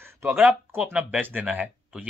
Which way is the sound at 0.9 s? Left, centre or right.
Right.